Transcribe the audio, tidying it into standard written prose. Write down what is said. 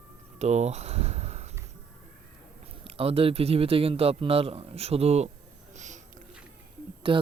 তো আমাদের পৃথিবীতে কিন্তু আপনার শুধু।